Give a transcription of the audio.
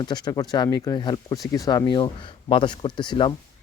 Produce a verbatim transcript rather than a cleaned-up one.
চেষ্টা করছে, আমি হেল্প করছি কিছু, আমিও বাতাস করতেছিলাম।